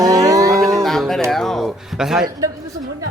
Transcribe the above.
สามารถไปติดตามได้แล้ว แล้วถ้า สมมติ